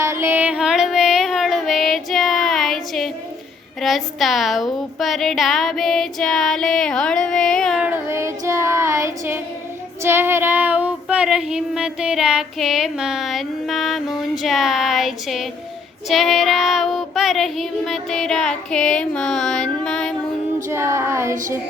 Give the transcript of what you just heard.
ચાલે, હળવે હળવે જાય છે. રસ્તા ઉપર ડાબે ચાલે, હળવે હળવે જાય છે. ચહેરા ઉપર હિંમત રાખે, મનમાં મૂંઝાય છે. ચહેરા ઉપર હિંમત રાખે, મનમાં મૂંઝાય છે.